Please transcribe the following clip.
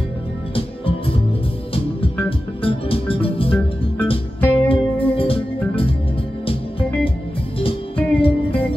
(no speech)